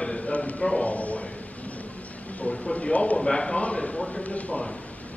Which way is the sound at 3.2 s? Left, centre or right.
Centre.